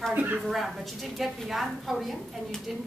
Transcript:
Hard to move around, but you did get beyond the podium and you didn't.